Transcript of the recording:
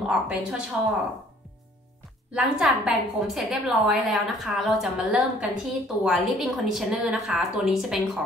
ออกเป็นช่อๆ หลังจากแบ่งผมเสร็จเรียบร้อยแล้วนะคะ เราจะมาเริ่มกันที่ตัว Leave-in Conditioner นะคะ ตัวนี้จะเป็นของ